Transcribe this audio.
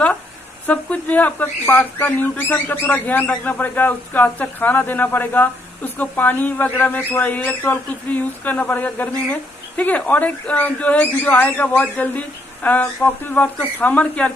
सब कुछ जो है आपका बर्ड्स का न्यूट्रिशन का थोड़ा ध्यान रखना पड़ेगा, उसका अच्छा खाना देना पड़ेगा, उसको पानी वगैरह में थोड़ा इलेक्ट्रॉल कुछ भी यूज करना पड़ेगा गर्मी में, ठीक है। और एक जो है वीडियो आएगा बहुत जल्दी कॉकटेल बर्ड्स का समर केयर।